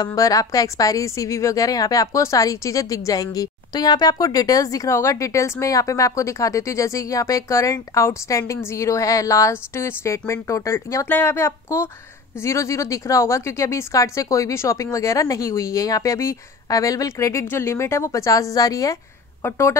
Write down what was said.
Number, आपका expiry, CV वगैरह यहाँ पे आपको सारी चीज़ें दिख जाएंगी। तो यहाँ पे आपको डिटेल्स दिख रहा होगा। डिटेल्स में यहाँ पे मैं आपको दिखा देती हूँ, जैसे कि यहाँ पे करंट आउटस्टैंडिंग 0 है, last statement total, या मतलब यहाँ पे आपको 0 0 दिख रहा होगा क्योंकि अभी इस कार्ड से कोई भी शॉपिंग वगैरह नहीं हुई है। यहाँ पे अभी अवेलेबल क्रेडिट जो लिमिट है वो 50,000 ही है और टोटल।